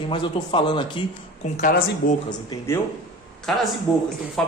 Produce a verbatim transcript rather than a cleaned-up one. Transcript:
Mas eu tô falando aqui com caras e bocas, entendeu? Caras e bocas. Então,